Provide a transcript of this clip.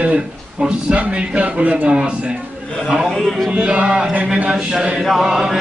और सब मिलकर बुलंद आवाज से।